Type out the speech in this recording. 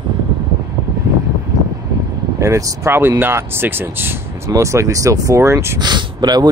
And it's probably not 6-inch. It's most likely still 4-inch, but I would